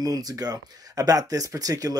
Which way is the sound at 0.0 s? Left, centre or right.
Right.